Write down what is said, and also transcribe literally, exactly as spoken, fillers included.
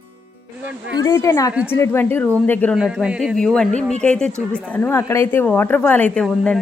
ఇదైతే నాకు ఇచ్చినటువంటి రూమ్ దగ్గర ఉన్నటువంటి వ్యూ అండి. మీకైతే చూపిస్తాను. అక్కడైతే వాటర్ ఫాల్ అయితే ఉందండి.